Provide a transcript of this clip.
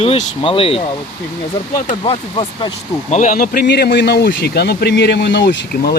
Чуєш, малий? Така от фігня. Зарплата 20-25 штук. Малий, а ну приміряй мої наушники, а ну приміряй мої наушники, малий.